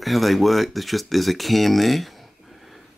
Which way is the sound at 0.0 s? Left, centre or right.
Centre.